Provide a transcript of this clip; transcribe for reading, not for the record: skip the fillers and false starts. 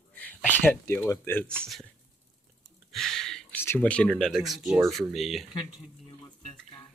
I can't deal with this. It's too much Internet Explorer for me. Continue with this guy.